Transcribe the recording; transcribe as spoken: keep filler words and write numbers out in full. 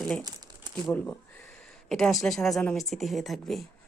কি বলবো, এটা আসলে সারা জনমের স্মৃতি হয়ে থাকবে।